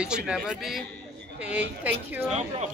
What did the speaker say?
იქნებები. Okay, thank you.